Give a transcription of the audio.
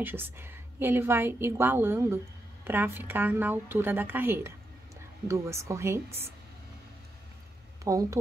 E ele vai igualando pra ficar na altura da carreira. Duas correntes, ponto.